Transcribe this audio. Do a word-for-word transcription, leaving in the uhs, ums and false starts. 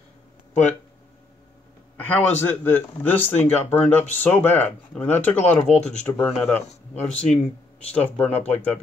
But how is it that this thing got burned up so bad? I mean, that took a lot of voltage to burn that up. I've seen stuff burn up like that.